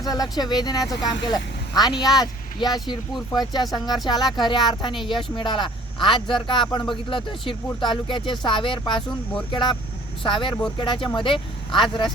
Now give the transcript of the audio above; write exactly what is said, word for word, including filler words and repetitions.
लक्ष वेधण्याचं काम केलं आणि आज या शिरपूर फर्स्टच्या संघर्षाला खऱ्या अर्थाने यश मिळाला. आज जर का आपण बघितलं तर शिरपूर तालुक्याचे सावेरपासून बोरखेडा, सावेर बोरखेडाच्या मध्ये आज रस्ते.